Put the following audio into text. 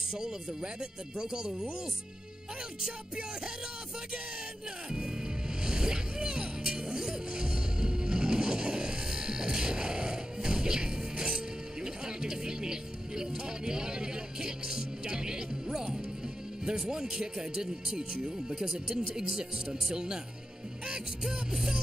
Soul of the rabbit that broke all the rules? I'll chop your head off again! You can't defeat me. You taught me all your kicks, dummy. Wrong. There's one kick I didn't teach you because it didn't exist until now. X-Cup!